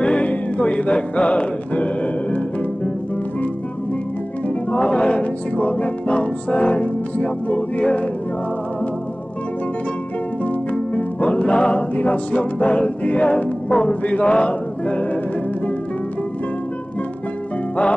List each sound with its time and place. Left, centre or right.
0.0 s music: left
4.7 s music: left
10.4 s music: left